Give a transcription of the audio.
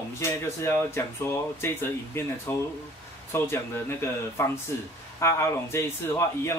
我们现在就是要讲说这则影片的抽奖的那个方式。阿龙这一次的话，一样。